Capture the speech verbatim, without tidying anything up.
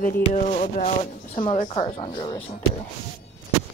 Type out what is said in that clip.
Video about some other cars on Real Racing three.